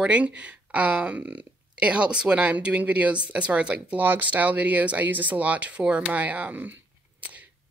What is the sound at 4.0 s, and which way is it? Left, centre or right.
A woman's voice, right.